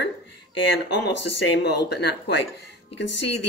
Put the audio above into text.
And almost the same mold, but not quite. You can see